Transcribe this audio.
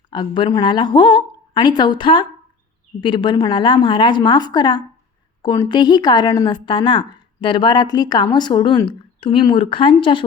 अकबर म्हणाला, हो, आणि चौथा? बिरबल म्हणाला, महाराज माफ करा, कोणतेही कारण नसताना दरबारातली कामं सोडून तुम्ही मूर्खांच्या.